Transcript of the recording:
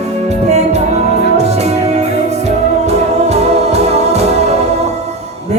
150소.